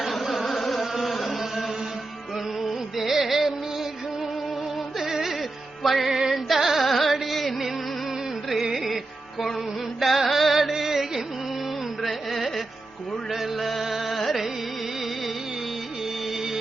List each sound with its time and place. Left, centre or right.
0.1 s carnatic music: centre
2.9 s music: centre
5.0 s music: centre
5.3 s music: centre
6.1 s music: centre
6.3 s carnatic music: centre
6.8 s music: centre
8.7 s music: centre
10.0 s music: centre
10.2 s music: centre
10.8 s music: centre
12.0 s carnatic music: centre
13.3 s music: centre